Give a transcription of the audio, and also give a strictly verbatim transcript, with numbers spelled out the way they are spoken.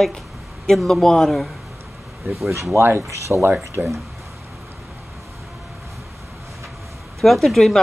Like in the water. It was like selecting. Throughout the dream.